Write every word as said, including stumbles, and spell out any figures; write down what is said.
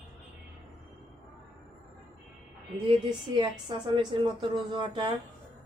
দিয়ে দিচ্ছি এক চা চামচের মতো রোজ ওয়াটার।